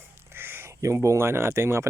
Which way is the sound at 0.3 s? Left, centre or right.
Right.